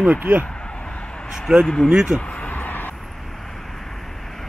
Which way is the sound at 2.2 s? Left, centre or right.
Left.